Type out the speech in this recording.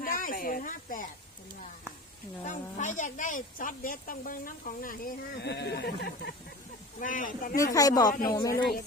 ได้058คุณว่า ต้องใครอยากได้ช็อตเด็ดต้องเบิ่งน้ำของหน้าเฮห้า ไม่ มีใครบอกหนูไหมลูก